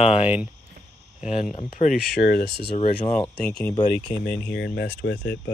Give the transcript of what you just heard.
And I'm pretty sure this is original. I don't think anybody came in here and messed with it, but.